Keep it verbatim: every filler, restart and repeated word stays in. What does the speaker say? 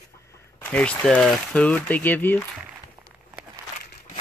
Here's the food they give you.